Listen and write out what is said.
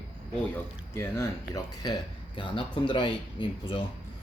그리고 여기에는 이렇게 아나콘드라인 보죠.